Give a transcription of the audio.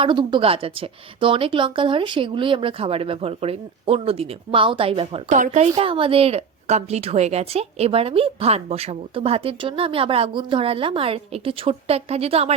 আরও দুটো গাছ আছে, তো অনেক লঙ্কা ধরে, সেগুলোই আমরা খাবারে ব্যবহার করি অন্য দিনে, মাও তাই ব্যবহার করে। তরকারিটা আমাদের কমপ্লিট হয়ে গেছে। এবার আমি ভাত বসাবো। তো ভাতের জন্য আমি আবার আগুন ধরালাম, আর একটু ছোট্ট একটা, যেহেতু আমার